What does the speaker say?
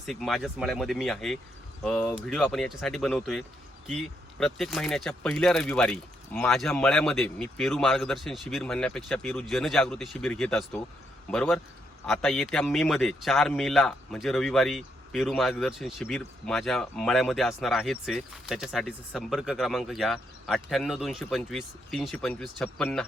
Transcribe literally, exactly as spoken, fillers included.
नाशिक माझ्याच मळ्यामध्ये मी आहे. अ, व्हिडिओ आपण याच्यासाठी बनवतोय की प्रत्येक महिन्याच्या पहिल्या रविवारी माझ्या मळ्यामध्ये मी पेरू मार्गदर्शन शिबिर म्हणण्यापेक्षा पेरू जनजागृती शिबिर घेत असतो, बरोबर. आता येत्या मेमध्ये चार मेला म्हणजे रविवारी पेरू मार्गदर्शन शिबिर माझ्या मळ्यामध्ये असणार आहेच आहे. त्याच्यासाठीचा संपर्क क्रमांक घ्या, अठ्ठ्याण्णव दोनशे पंचवीस तीनशे पंचवीस छप्पन्न.